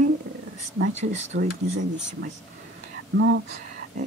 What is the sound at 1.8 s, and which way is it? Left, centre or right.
Speech, right.